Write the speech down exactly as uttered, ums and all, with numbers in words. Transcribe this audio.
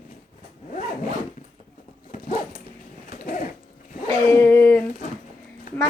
Yy, mam.